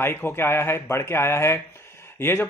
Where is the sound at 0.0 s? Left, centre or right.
Left.